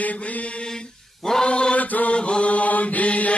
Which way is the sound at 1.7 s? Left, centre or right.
Left.